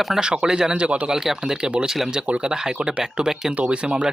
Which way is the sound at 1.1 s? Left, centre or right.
Centre.